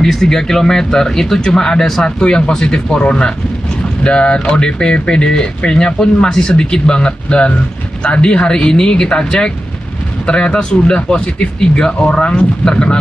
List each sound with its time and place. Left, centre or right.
0.0 s speech: centre